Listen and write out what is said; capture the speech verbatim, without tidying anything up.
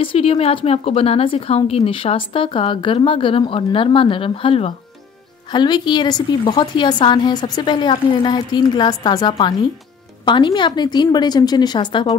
इस वीडियो में आज मैं आपको बनाना सिखाऊंगी निशास्ता का गर्मा गर्म और नरमा नरम हलवा। हलवे की ये रेसिपी बहुत ही आसान है। सबसे पहले आपने लेना है तीन गिलास ताज़ा पानी। पानी में आपने तीन बड़े चमचे निशास्ता पाउडर।